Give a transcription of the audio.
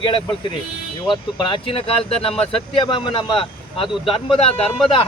ಹೇಳಕ್ ಬರ್ತೀನಿ. ಇವತ್ತು ಪ್ರಾಚೀನ ಕಾಲದ ನಮ್ಮ ಸತ್ಯಭಾಮ ನಮ್ಮ ಅದು ಧರ್ಮದ.